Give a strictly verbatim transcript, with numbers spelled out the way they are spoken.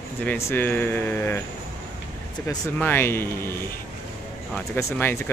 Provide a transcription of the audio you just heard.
这边是这个是卖啊，这个是卖这个。